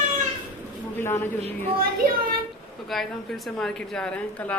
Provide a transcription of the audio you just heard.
वो भी लाना जरूरी है। तो गाइस हम फिर से मार्केट जा रहे हैं। कल।